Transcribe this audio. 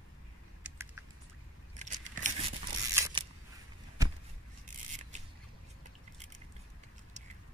(no speech)